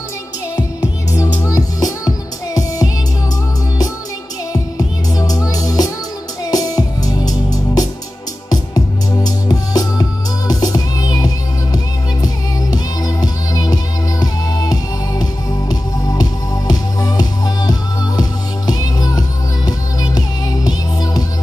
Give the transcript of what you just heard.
Again, need someone to numb the pain. Can't go home alone again. Need someone to numb the pain. Oh, staying in my play pretend where the fun ain't got no end. Oh, can't go home alone again. Need someone.